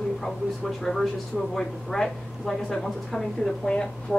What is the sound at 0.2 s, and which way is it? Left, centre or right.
A woman's voice, centre.